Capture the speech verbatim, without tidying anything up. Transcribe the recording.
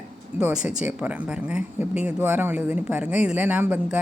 தோசை செய்ய போகிறேன். பாருங்கள் எப்படி துவாரம் விழுதுன்னு பாருங்கள். இதில் நான் வெங்காயம்.